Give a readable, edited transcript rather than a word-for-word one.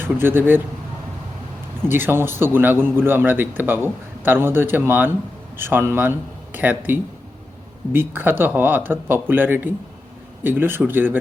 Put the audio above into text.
সূর্যদেবের যে সমস্ত গুণাগুণগুলো আমরা দেখতে পাবো তার মধ্যে হচ্ছে মান, সম্মান, খ্যাতি, বিখ্যাত হওয়া অর্থাৎ পপুলারিটি, এগুলো সূর্যদেবের।